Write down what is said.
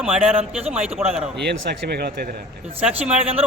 ಮಾಡ್ಯಾರ ಅಂತ ಕೇಸು ಮಾಹಿತಿ ಕೊಡಾಗಾರ ಅವ್ರು. ಏನು ಸಾಕ್ಷಿ ಮ್ಯಾಗ ಹೇಳ್ತಾ ಇದ್ದೀರಾ? ಸಾಕ್ಷಿ ಮ್ಯಾಗ ಅಂದ್ರೆ.